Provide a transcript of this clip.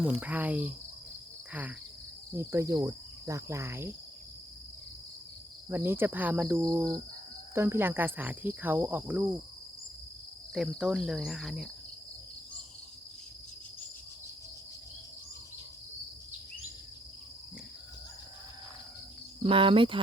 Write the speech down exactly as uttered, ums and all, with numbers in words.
มุนไพร ค่ะ มีประโยชน์หลากหลาย วันนี้จะพามาดู ต้นพิลังกาสาที่เขาออกลูก เต็มต้นเลยนะคะเนี่ย มาไม่ทัน